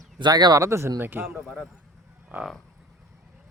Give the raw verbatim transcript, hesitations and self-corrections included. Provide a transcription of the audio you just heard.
জায়গা বাড়াতেছেন নাকি? আমরা ভাড়া। আহ।